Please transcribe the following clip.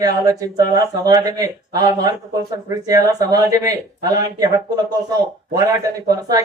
ఆలోచించాలా, సమాజమే ఆ మార్పు కోసం కృషి చేయాలా, సమాజమే అలాంటి హక్కుల కోసం పోరాటాన్ని కొనసాగి.